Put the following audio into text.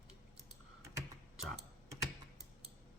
자.